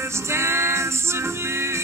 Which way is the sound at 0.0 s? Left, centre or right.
Right.